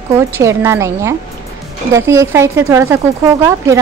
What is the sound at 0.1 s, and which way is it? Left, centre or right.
Speech, centre.